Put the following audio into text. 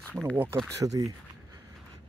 Just want to walk up to the